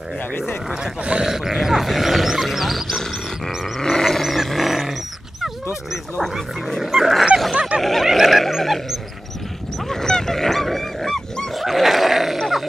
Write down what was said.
Y a veces cuesta cojones, porque a veces encima, dos, tres lobos encima de mí.